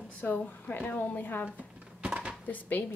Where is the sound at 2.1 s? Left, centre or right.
Right.